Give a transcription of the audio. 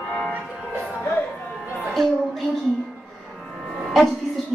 Eu tenho que ir. É difícil.